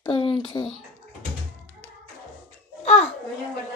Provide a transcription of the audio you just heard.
Espérense. Ah.